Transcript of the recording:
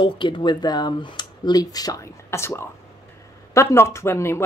Orchid with Leafshine as well, but not when